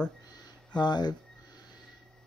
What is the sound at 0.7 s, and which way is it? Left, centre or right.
Speech, left.